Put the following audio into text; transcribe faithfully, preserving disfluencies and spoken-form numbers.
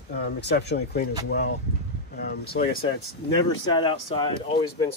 um, exceptionally clean as well. Um, so like I said, it's never sat outside, always been